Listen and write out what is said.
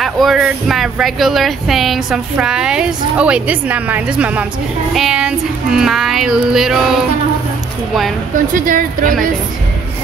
I ordered my regular thing, some fries. Oh wait, this is not mine, this is my mom's. And my little one. Don't you dare throw this.